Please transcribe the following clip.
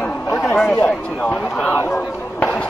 Very effective. Just